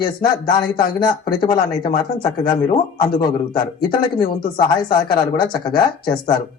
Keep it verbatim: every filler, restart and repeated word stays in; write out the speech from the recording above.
చేసినా దానికి తగిన ప్రతిఫలాన్ని అయితే మాత్రం చక్కగా మీరు అందుకోగలుగుతారు. ఇతరులకి మీ వంతు సహాయ సహకారాలు కూడా చక్కగా చేస్తారు.